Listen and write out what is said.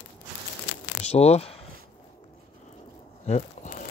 Still off? Yep.